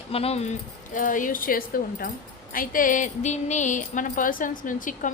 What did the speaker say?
మనం యూజ్ చేస్తూ ఉంటాం. అయితే దీన్ని మన పర్సన్స్ నుంచి.